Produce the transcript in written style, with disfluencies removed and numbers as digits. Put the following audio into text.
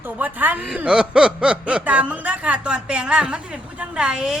ตัวบ่ทัน ติดตามมึงเด้อค่ะ ตอนแปลงร่างมันจะเป็นผู้จังใด